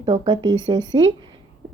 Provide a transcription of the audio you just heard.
తొక్క తీసేసి.